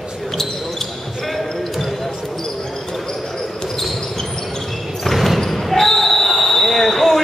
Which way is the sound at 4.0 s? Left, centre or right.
Centre.